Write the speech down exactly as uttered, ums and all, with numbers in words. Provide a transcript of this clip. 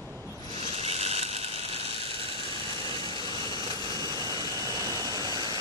(no speech)